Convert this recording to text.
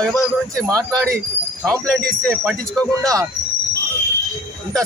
వ్యవస్థ గురించి మాట్లాడి కంప్లైంట్ ఇస్తే పట్టించుకోకుండా ఇంత.